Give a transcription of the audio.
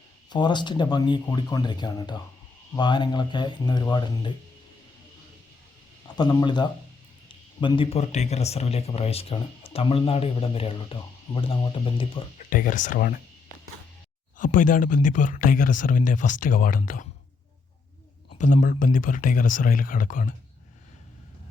ഫോറസ്റ്റിന്റെ ഭംഗി കൂടിക്കൊണ്ടിരിക്കുകയാണ് കേട്ടോ. വാഹനങ്ങളൊക്കെ ഇന്ന് ഒരുപാടുണ്ട്. അപ്പം നമ്മളിതാ ബന്ദിപ്പൂർ ടൈഗർ റിസർവിലേക്ക് പ്രവേശിക്കുകയാണ്. തമിഴ്നാട് ഇവിടം വരെയുള്ളൂ കേട്ടോ. ഇവിടുന്ന് അങ്ങോട്ട് ബന്ദിപ്പൂർ ടൈഗർ റിസർവാണ്. അപ്പോൾ ഇതാണ് ബന്ദിപ്പൂർ ടൈഗർ റിസർവിന്റെ ഫസ്റ്റ് കവാടം കേട്ടോ. അപ്പം നമ്മൾ ബന്ദിപ്പൂർ ടൈഗർ റിസർവിലേക്ക് കടക്കുകയാണ്.